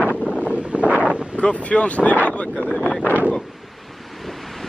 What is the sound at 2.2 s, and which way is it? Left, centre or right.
Boat, left.